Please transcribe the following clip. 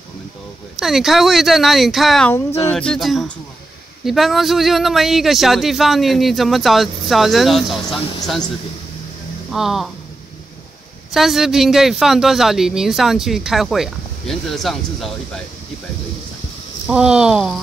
我们都会。那你开会在哪里开啊？我们这办公处啊。你办公处就那么一个小地方，你怎么找人？找30坪。哦，30坪可以放多少里民上去开会啊？原则上至少100个以上。哦。